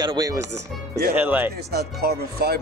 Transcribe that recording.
Got away was the headlight. It's not carbon fiber.